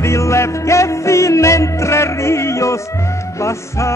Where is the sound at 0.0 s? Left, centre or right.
Left.